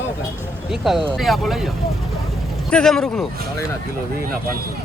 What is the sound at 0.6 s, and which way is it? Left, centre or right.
Speech, centre.